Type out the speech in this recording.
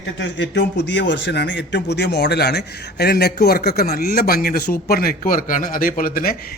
ഏറ്റവും പുതിയ വെർഷനാണ്, ഏറ്റവും പുതിയ മോഡലാണ്. അതിന്റെ നെക്ക് വർക്കൊക്കെ നല്ല ഭംഗിയുണ്ട്, സൂപ്പർ നെക്ക് വർക്കാണ്. അതേപോലെ തന്നെ.